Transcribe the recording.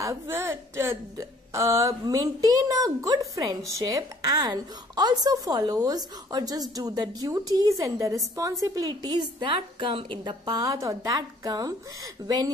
Maintain a good friendship and also follows or just do the duties and the responsibilities that come in the path or that come when.